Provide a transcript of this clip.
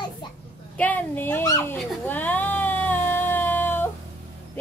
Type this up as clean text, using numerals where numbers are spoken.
Kani. Wow!